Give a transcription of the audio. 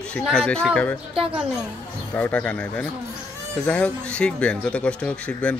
শিক্ষা যে শিখাবে টাকা নেই, তাও টাকা নেই, তাই না? তো যাই হোক, শিখবেন, যত কষ্ট হোক শিখবেন।